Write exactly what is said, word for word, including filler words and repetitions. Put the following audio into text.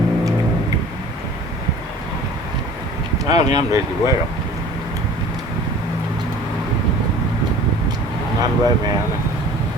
อ้าวยามเลยสิรวยหรอก งานรวยแม่นะ